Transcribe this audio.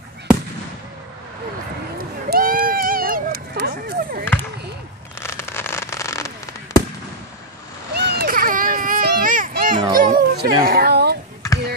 No, sit down. No. Either.